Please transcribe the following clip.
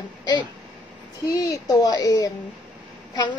เอ้ย ที่ตัวเอง ทั้ง